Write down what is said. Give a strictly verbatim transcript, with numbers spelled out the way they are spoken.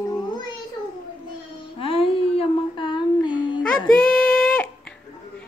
Ayo makane. Adik.